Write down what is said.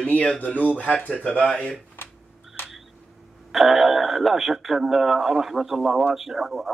جميع الذنوب حتى كبائر؟ لا شك أن رحمة الله واسعة.